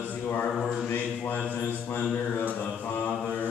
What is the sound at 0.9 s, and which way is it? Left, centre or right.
Mantra, left.